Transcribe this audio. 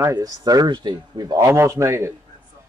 It's Thursday. We've almost made it.